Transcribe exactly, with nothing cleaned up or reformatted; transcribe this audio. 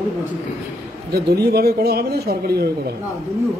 পৌঁছে দেবো। এটা দলীয়ভাবে করা হবে না সরকারিভাবে করা হবে? না, দলীয়।